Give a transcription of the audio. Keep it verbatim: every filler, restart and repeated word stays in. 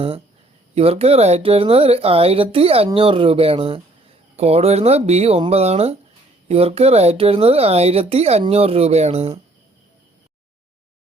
ഇവർക്ക് റേറ്റ് വരുന്നത് ആയിരത്തി അഞ്ഞൂറ് രൂപയാണ്. കോഡ് വരുന്നത് ബി ഒമ്പതാണ്. ഇവർക്ക് റേറ്റ് വരുന്നത് ആയിരത്തി അഞ്ഞൂറ് രൂപയാണ്.